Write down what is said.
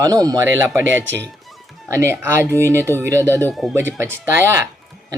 મરેલા પડ્યા છે. અને આ જોઈને તો વીરાદાદો ખૂબ જ પછતાયા.